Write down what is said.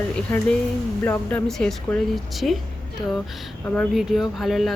এখানেই ব্লগটা আমি শেষ করে দিচ্ছি। তো আমার ভিডিও ভালো।